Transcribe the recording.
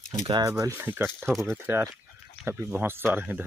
गाय बैल इकट्ठा हुए थे यार, अभी बहुत सारे इधर।